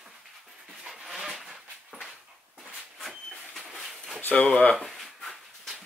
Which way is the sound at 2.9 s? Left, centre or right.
Centre.